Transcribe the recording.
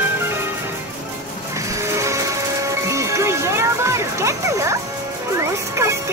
ビッグイエローボールゲットよ。もしかして。